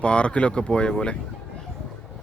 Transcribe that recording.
പാർക്കിലൊക്കെ പോയ പോലെ.